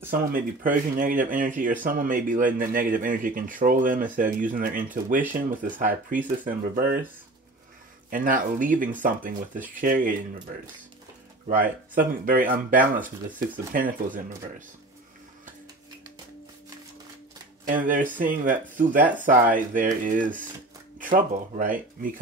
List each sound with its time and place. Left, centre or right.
0.1 s speech: right
8.1 s speech: right
11.4 s speech: right
17.6 s speech: right